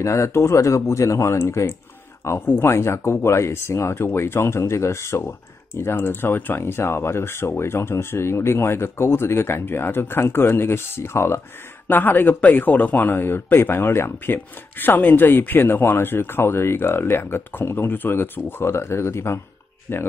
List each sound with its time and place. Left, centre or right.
0.0 s speech: left